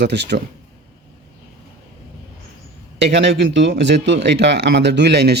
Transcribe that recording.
যথেষ্ট। এখানেও কিন্তু যেহেতু এটা আমাদের দুই লাইনের।